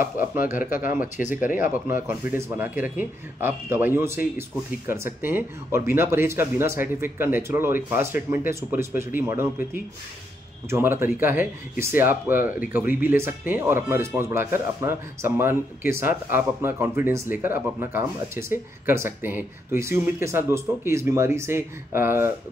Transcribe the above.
आप अपना घर का काम अच्छे से करें, आप अपना कॉन्फिडेंस बना के रखें, आप दवाइयों से इसको ठीक कर सकते हैं और बिना परहेज का, बिना साइड इफेक्ट का नेचुरल और एक फास्ट ट्रीटमेंट है super speciality modern homeopathy जो हमारा तरीका है, इससे आप रिकवरी भी ले सकते हैं और अपना रिस्पॉन्स बढ़ाकर अपना सम्मान के साथ आप अपना कॉन्फिडेंस लेकर आप अपना काम अच्छे से कर सकते हैं। तो इसी उम्मीद के साथ दोस्तों कि इस बीमारी से